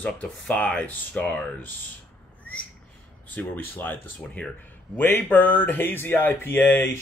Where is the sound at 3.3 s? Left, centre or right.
Left.